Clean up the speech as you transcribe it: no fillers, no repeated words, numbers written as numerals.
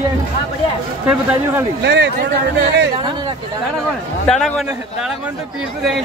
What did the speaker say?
Sir बता दियो खाली। ले रे, दाना कौन है? दाना कौन है? दाना कौन तो पीर तो देंगे।